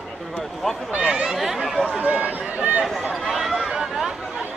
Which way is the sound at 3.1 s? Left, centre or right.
Centre.